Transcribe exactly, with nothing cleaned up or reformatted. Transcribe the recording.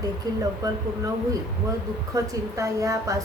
देखील लवकर पूर्ण होईल व दुःख चिंता यापासून.